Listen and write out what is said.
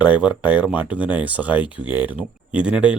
Driver tyre മാറ്റുന്നതിനായി സഹായിക്കുകയായിരുന്നു. ഇതിനിടയിൽ